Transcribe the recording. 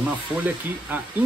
Na folha aqui a